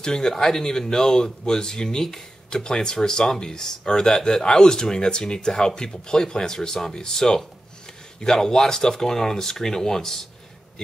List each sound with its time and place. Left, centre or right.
0.0 s speech: centre